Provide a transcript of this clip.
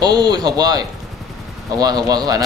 Ui, hụt rồi. Hụt rồi, hụt rồi các bạn.